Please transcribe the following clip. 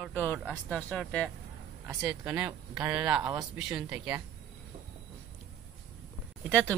To rasta osor te ase, etu karne gari la awaz bishi huni thake. Etia tu.